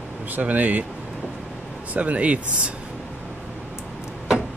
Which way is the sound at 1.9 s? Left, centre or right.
Right.